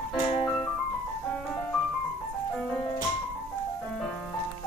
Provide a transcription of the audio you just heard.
(no speech)